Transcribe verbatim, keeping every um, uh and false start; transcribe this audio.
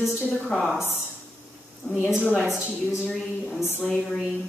To the cross, and the Israelites to usury and slavery.